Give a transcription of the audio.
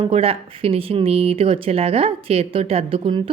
కూడా ఫినిషింగ్ నీట్గా వచ్చేలాగా చేత్తోటి అద్దుకుంటూ.